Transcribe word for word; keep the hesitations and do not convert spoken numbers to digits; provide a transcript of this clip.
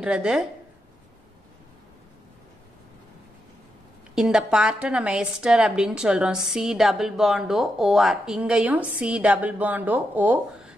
இந்த பார்ட்டை நம்ம எஸ்டர் அப்படின்னு சொல்றோம். C double bond O O R, இங்கேயும் C double bond O O.